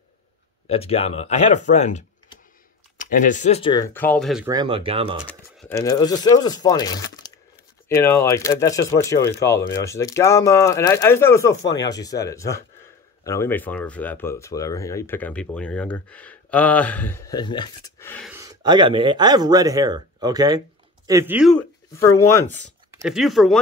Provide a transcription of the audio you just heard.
That's Gamma. I had a friend, and his sister called his grandma Gamma. And it was just funny. You know, like, that's just what she always called him. You know, she's like, Gamma. And I just thought it was so funny how she said it. So, I don't know, we made fun of her for that, but it's whatever. You know, you pick on people when you're younger. Next. I got me. I have red hair, okay? If you, for once,